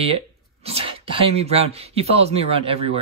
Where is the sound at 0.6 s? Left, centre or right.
Centre.